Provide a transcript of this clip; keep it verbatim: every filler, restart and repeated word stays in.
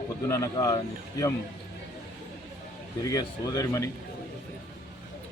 పొద్దుననక నిత్యం తిరిగే సోదరిమణి.